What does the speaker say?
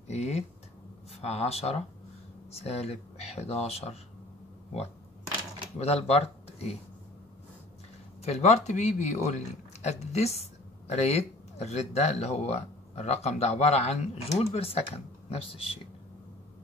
8 في 10 سالب 11 وات. يبقى ده ال part A. في ال part B بيقول لي at this rate، ال rate ده اللي هو الرقم ده عبارة عن joule per second، نفس الشيء.